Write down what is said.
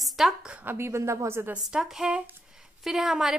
Stuck, अभी बंदा बहुत ज़्यादा स्टक है। फिर है हमारे